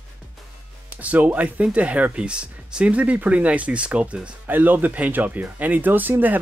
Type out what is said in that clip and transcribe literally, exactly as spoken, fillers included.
So I think the hairpiece seems to be pretty nicely sculpted. I love the paint job here, and he does seem to have